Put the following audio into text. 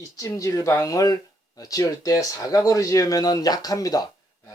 이 찜질방을 지을 때 사각으로 지으면은 약합니다.